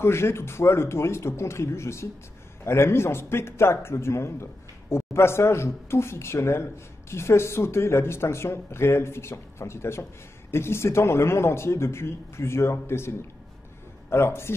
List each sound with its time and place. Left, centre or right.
0.0 s a man's voice: left
14.1 s a man's voice: left